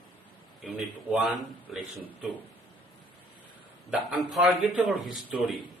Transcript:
Unit 1, Lesson 2. The Unforgettable History.